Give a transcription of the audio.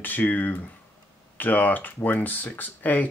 To .168.